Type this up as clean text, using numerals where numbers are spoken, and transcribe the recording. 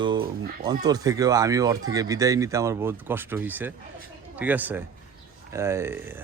অন্তর থেকেও আমি ওর থেকে বিদায় নিতে আমার বহুত কষ্ট হয়েছে, ঠিক আছে।